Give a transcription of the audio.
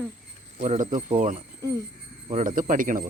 ഒരിടത്ത് ഫോണ്, ഒരിടത്ത് പഠിക്കണ.